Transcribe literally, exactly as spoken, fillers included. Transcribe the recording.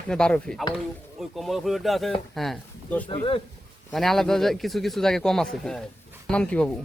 বারো ফিট। আবার ওই- ওই কমলা ফুলেরটা আছে হ্যাঁ, দশ ফিট। মানে আলাদা জা- কিছু কিছু জায়গায় কম আছে ফিট। হ্যাঁ। নাম কি বাবু?